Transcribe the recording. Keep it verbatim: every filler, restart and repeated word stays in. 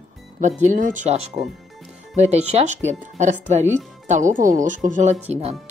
в отдельную чашку. В этой чашке растворить столовую ложку желатина.